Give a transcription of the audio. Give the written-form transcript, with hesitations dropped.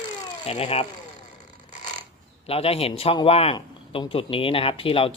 เห็นไหมครับ เราจะเห็นช่องว่างตรงจุดนี้นะครับ ที่เรา